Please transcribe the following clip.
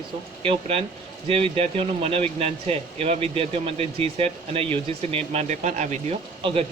એ ઉપરાંત જે વિદ્યાર્થીઓનું મનોવિજ્ઞાન છે એવા વિદ્યાર્થીઓ માટે જીસેટ અને યુજીસી નેટ માટે પણ આ વિડીયો અગત્ય.